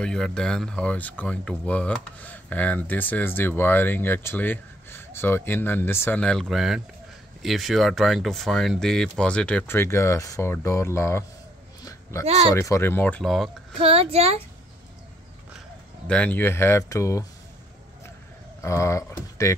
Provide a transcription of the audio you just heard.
You at the end how it's going to work, and this is the wiring actually. So in a Nissan Elgrand, if you are trying to find the positive trigger for door lock, like, sorry, for remote lock, then you have to take